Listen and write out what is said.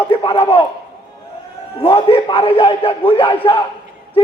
নদী পারাবো, নদী পারে যাইতে ঘুরে আসা।